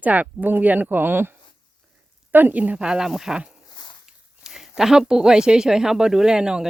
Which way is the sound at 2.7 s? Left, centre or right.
Centre.